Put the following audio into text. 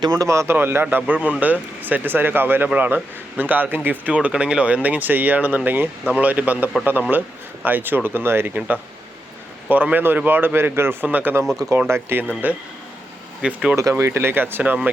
മുണ്ട് മാത്രമല്ല, ഡബിൾ മുണ്ട്, സെറ്റ് സാരിയൊക്കെ അവൈലബിൾ ആണ്. നിങ്ങൾക്ക് ആർക്കും ഗിഫ്റ്റ് കൊടുക്കണമെങ്കിലോ എന്തെങ്കിലും ചെയ്യുകയാണെന്നുണ്ടെങ്കിൽ നമ്മളുമായിട്ട് ബന്ധപ്പെട്ടാൽ നമ്മൾ അയച്ചു കൊടുക്കുന്നതായിരിക്കും കേട്ടോ. പുറമേ നിന്ന് ഒരുപാട് പേര് ഗൾഫിൽ നിന്നൊക്കെ നമുക്ക് കോൺടാക്ട് ചെയ്യുന്നുണ്ട് ഗിഫ്റ്റ് കൊടുക്കാൻ, വീട്ടിലേക്ക് അച്ഛനോ അമ്മയ്ക്കോ.